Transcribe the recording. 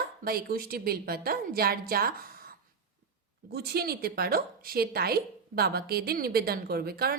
বা 21টি বেলপাতা, যার যা গুছিয়ে নিতে পারো সে তাই বাবাকে এদিন নিবেদন করবে। কারণ